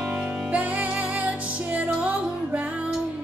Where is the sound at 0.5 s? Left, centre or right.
Right.